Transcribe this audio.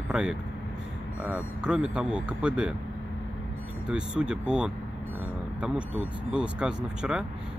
Проект. Кроме того, КПД. То есть, судя по тому, что вот было сказано вчера,